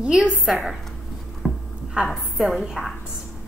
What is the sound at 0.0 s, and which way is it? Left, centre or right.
Speech, centre.